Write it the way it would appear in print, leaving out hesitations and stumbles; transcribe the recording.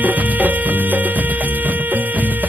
(no speech)